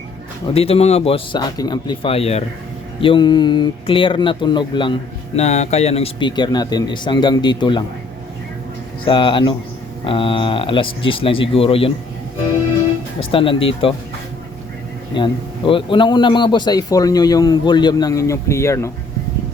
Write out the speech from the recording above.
O dito mga boss, sa aking amplifier, yung clear na tunog lang na kaya ng speaker natin is hanggang dito lang. Sa ano, alas 10 lang siguro yun. Basta nandito. Yan. Unang-una mga boss ay i-full nyo yung volume ng inyong player, no.